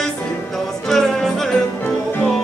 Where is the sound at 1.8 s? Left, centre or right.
Left.